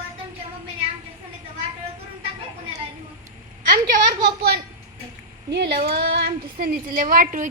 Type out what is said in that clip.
तुमच्या मम्मीने आमच्या सनीचं वाटोळं करून टाकलं पुण्याला नेऊन. आमच्या वर्ग पण नेलं व आमच्या सनीचं लय वाटोळ.